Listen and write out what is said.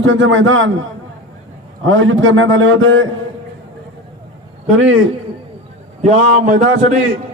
कुस्त्यांचे मैदान आयोजित करण्यात आले होते. तरी या मैदानासाठी.